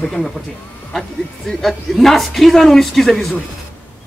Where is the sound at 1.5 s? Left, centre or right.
Centre.